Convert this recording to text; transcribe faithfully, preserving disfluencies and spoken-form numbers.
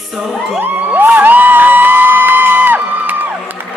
So cold.